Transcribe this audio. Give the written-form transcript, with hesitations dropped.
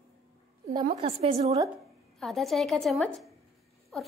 नमक हस्बे ज़रूरत आधा चाय का चम्मच। और।